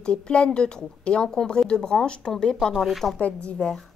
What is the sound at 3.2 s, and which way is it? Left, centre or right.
Speech, left.